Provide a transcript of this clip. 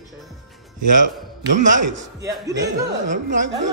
Yep. Them nice. Yeah, you did good. Them nice.